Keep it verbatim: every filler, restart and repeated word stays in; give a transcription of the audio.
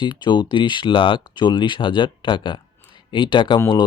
চৌত্রিশ লাখ চল্লিশ হাজার টাকা। এই টাকা মূলত।